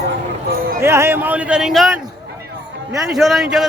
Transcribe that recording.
हे आहे माऊलीचं रिंगण, ज्ञानेश्वर आणि जगत.